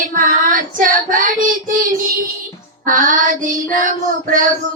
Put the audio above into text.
మార్చబడి తిని ఆ దినము ప్రభు.